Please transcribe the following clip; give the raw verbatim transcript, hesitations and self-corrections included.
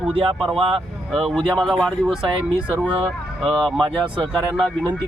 उद्या परवा अ, उद्या माझा वाढदिवस आहे. मी सर्व अ, माझ्या सहकाऱ्यांना विनंती.